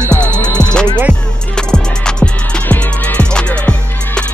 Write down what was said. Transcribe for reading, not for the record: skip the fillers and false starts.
They wait.